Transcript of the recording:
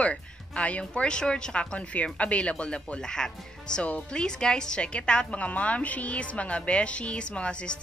Yung for sure tsaka confirm, available na po lahat. So, please guys, check it out, mga momshies, mga beshies, mga sisters.